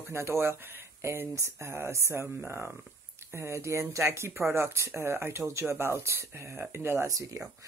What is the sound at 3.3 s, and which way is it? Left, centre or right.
Speech, right.